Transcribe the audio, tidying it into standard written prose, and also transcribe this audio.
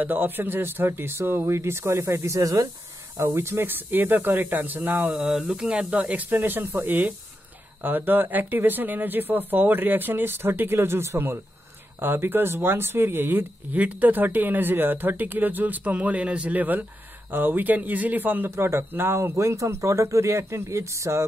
The option says 30, so we disqualify this as well, which makes A the correct answer. Now looking at the explanation for A, the activation energy for forward reaction is 30 kilojoules per mole. Because once we hit the 30 kilojoules per mole energy level, we can easily form the product. Now going from product to reactant, it's